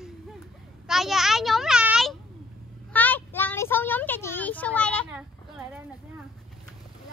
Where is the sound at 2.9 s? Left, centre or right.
Centre.